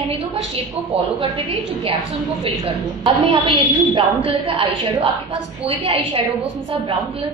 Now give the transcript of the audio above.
रहने दो, बस शेप को फॉलो करते हुए जो गैप्स उनको फिल कर दो। अब मैं यहाँ पे ले रही हूँ ब्राउन कलर का आई शेडो। आपके पास कोई भी आई शेडो हो उसमें से आप ब्राउन कलर।